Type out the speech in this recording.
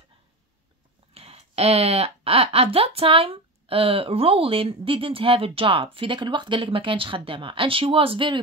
At that time Rowling didn't have a job. في ذاك الوقت قال لك ما كانش خدامة، and she was very.